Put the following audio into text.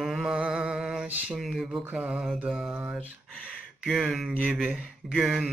Şimdi bu kadar. Gün gibi gün.